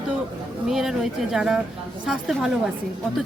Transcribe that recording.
তো মেয়েরা রয়েছে যারা সাজতে ভালোবাসে, অত।